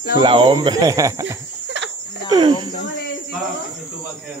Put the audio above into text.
La hombre. La hombre. ¿Cómo le decimos?